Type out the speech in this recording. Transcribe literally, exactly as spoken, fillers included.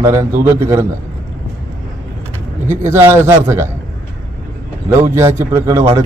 करणाऱ्यांचं उदात्तीकरण झालं. हे याचा याचा अर्थ काय? लव जिहादची प्रकरणं वाढत.